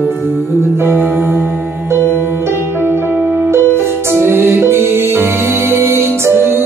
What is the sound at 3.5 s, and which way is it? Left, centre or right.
Music, right.